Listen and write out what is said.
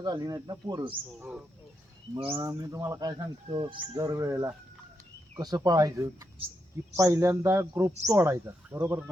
झाली नाहीत ना पोरं. मग मी तुम्हाला काय सांगतो, दर वेळेला कसं पळायचं की पहिल्यांदा ग्रुप तोडायचा, बरोबर ना?